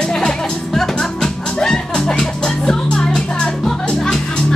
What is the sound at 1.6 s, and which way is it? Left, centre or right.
Music, centre.